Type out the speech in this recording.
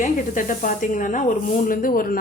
கிட்டத்தட்ட பார்த்தீங்கன்னா ஒரு 3லேருந்து ஒரு